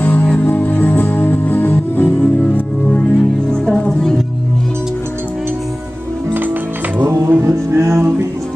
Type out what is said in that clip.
Oh, hush now, be